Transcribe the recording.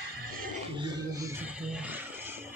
ये भी देख सकते हैं।